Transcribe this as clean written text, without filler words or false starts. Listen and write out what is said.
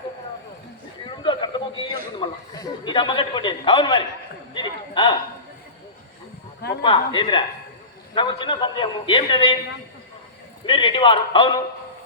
ఈడుందో కట్టబోకి ఉంటుంది మళ్ళా. ఇది అమ్మ కట్టుకుంటేది. అవును మరి. ఇది గొప్ప. ఏమిరా? నాకు చిన్న సందేహము. ఏమిటది? మీరు రెడ్డివారు. అవును.